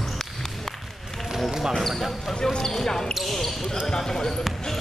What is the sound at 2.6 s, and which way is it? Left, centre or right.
Basketball bounce, centre.